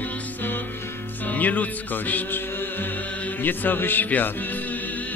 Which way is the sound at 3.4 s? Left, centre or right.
Left.